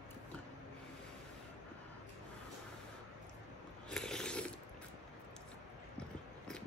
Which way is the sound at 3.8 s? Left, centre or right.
Centre.